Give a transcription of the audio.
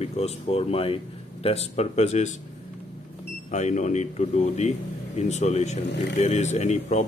Because for my test purposes I no need to do the insulation. If there is any problem.